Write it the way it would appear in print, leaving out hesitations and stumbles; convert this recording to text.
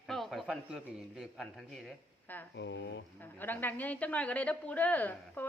ข่อยฟันเปื้อนี่เลขอันทันทีเด้ ค่ะ โอ้ ค่ะ เอาดังๆ เนี่ยจักหน่อยก็ได้เด้อปู่เด้อ เพราะว